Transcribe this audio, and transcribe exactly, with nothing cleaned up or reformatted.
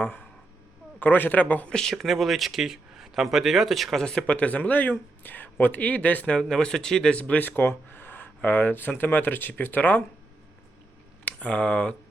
Коротше, треба горщик невеличкий, там П дев'ять засипати землею. От, і десь на, на висоті десь близько е, сантиметр чи півтора. Е,